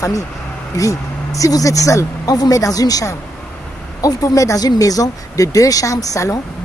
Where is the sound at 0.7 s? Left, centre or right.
Left.